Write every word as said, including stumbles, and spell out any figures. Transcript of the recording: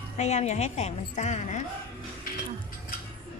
พยายามอย่าให้แสงมันจ้านะ ค่ะ